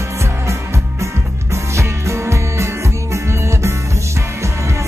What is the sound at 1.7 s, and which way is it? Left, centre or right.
Music, right.